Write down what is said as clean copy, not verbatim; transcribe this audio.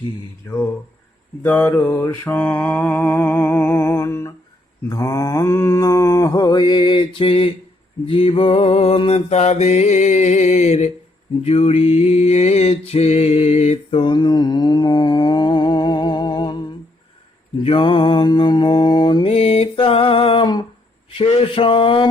দর্শন। ধন্য হয়েছে জীবন তাদের, জুড়িয়েছে তনু মন। জন্ম নিতাম সে।